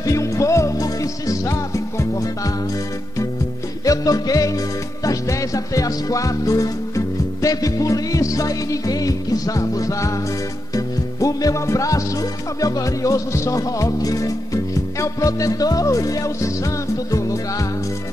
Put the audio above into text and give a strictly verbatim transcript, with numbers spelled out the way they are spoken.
Vi um povo que se sabe comportar. Eu toquei das dez até as quatro. Teve polícia e ninguém quis abusar. O meu abraço ao meu glorioso som rock é o protetor e é o santo do lugar.